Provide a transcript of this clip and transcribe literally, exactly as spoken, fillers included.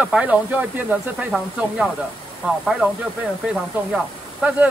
白龙就会变成是非常重要的，好，白龙就变成非常重要。但是。